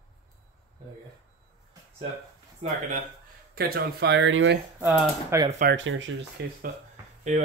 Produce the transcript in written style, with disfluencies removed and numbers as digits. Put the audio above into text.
Okay. So it's not gonna catch on fire anyway. I got a fire extinguisher just in case, but anyway.